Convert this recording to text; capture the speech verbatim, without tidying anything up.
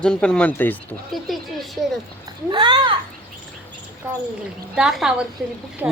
अजून पण म्हणतेस तू. कितीची शरत? काल दातावर तरी बुक्क्या.